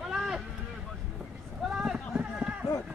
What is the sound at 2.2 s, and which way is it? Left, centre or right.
Run, centre.